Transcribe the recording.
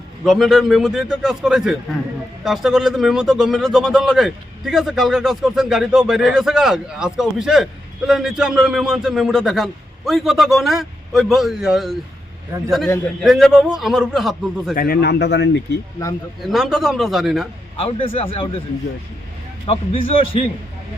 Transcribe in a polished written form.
গভর্নমেন্টের মেমো দিয়ে তো কাজ করাইছে, কাজটা করলে তো মেমো তো গভর্নমেন্টের জমা দেওয়ার লাগে। ঠিক আছে, কালকে কাজ করছেন, গাড়ি তো বেরিয়ে গেছে গা আজকে অফিসে, তাহলে নিশ্চয় আপনারা মেমো আনছেন, মেমোটা দেখান। ওই কথা কনে ওই রেঞ্জার বাবু আমার উপরে হাত তুলতে চাইছে। তাইনের নামটা জানেন নাকি? নামটা তো আমরা জানি না। আউটডেসে আছে, আউটডেসে ডক্টর বিজয় সিং।